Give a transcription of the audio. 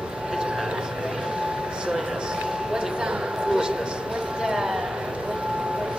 Hedgehogs. Silliness. Foolishness. What